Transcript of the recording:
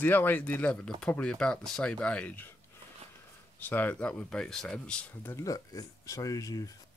The 08 and the 11 are probably about the same age, so that would make sense. And then look, it shows you.